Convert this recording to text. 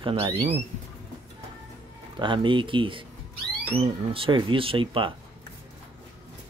Canarinho. Tava meio que um serviço aí pra.